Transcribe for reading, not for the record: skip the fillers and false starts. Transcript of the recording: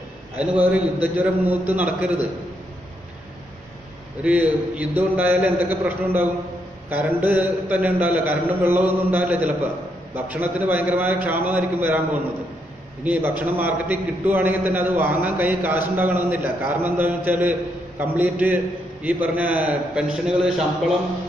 അതിന് പകരം യുദ്ധജ്വരം മൂത്ത് നടക്കരുത്. ഒരു യുദ്ധം ഉണ്ടായാൽ എന്തൊക്കെ പ്രശ്നം ഉണ്ടാകും? കറണ്ട് തന്നെ ഉണ്ടാവില്ല, കറണ്ടും വെള്ളമൊന്നും ഉണ്ടാവില്ല. ചിലപ്പോൾ ഭക്ഷണത്തിന് ഭയങ്കരമായ ക്ഷാമമായിരിക്കും വരാൻ പോകുന്നത്. ഇനി ഭക്ഷണം മാർക്കറ്റിൽ കിട്ടുവാണെങ്കിൽ തന്നെ അത് വാങ്ങാൻ കയ്യിൽ കാശുണ്ടാകണമെന്നില്ല. കാരണം എന്താണെന്ന് വെച്ചാൽ കംപ്ലീറ്റ് ഈ പറഞ്ഞ പെൻഷനുകൾ, ശമ്പളം.